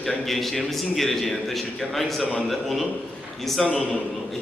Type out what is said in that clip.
Gençlerimizin geleceğine taşırken aynı zamanda onu insan onurunu,